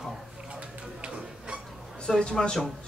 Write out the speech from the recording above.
吼。所以这摆上。